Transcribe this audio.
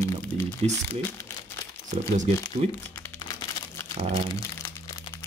Up the display. So let's just get to it.